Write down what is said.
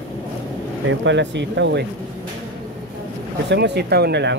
Ayun pala sitaw eh. Gusto mo sitaw na lang?